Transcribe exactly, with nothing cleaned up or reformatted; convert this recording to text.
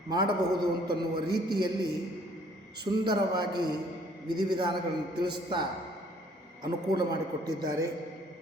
ಮಾಡಬಹುದು ಅಂತನ್ನುವ ರೀತಿಯಲ್ಲಿ ಸುಂದರವಾಗಿ ವಿಧಿವಿಧಾನಗಳನ್ನು ತಿಳಿಸ್ತಾ ಅನುಕೂಲ ಮಾಡಿಕೊಟ್ಟಿದ್ದಾರೆ.